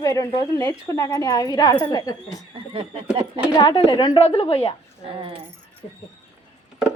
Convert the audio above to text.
2 రోజులు నేర్చుకున్నా కానీ అవి రావటలే, ఈ రావటలే. 2 రోజులు పోయా.